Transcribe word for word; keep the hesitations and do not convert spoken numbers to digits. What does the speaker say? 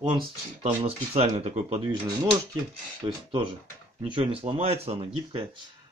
Он там на специальной такой подвижной ножке, то есть тоже ничего не сломается, она гибкая.